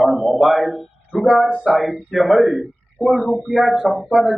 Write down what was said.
Mobile, જુગાર સાહિત્ય મળી કુલ રૂપિયા 56.